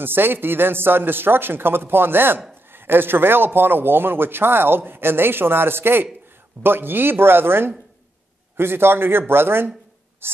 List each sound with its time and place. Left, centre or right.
0.0 s a man's voice: right